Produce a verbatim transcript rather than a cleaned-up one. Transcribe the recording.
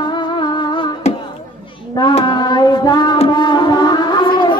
নাই যাব।